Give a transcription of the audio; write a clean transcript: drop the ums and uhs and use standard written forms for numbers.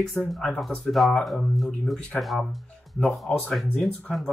Pixeln, einfach, dass wir da nur die Möglichkeit haben, noch ausreichend sehen zu können.